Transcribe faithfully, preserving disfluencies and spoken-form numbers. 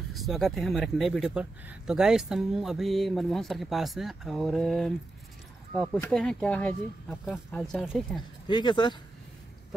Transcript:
स्वागत है हमारे एक नए वीडियो पर। तो गाइस हम अभी मनमोहन सर के पास हैं और पूछते हैं क्या है जी आपका हाल चाल, ठीक है? ठीक है सर।